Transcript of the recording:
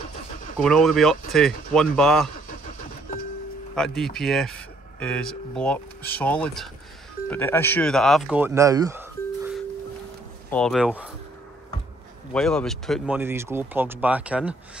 Going all the way up to 1 bar. That DPF is blocked solid. But the issue that I've got now, or well, while I was putting one of these glow plugs back in,